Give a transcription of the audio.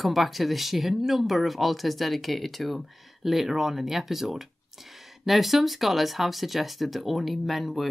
Come back to the sheer number of altars dedicated to him later on in the episode. Now, some scholars have suggested that only men were